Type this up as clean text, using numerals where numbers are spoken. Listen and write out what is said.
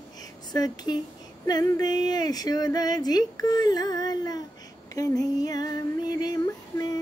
सखी नंद यशोदा जी को लाला, कन्हैया मेरे मन।